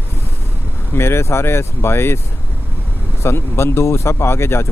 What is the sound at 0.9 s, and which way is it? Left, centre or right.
Speech, left.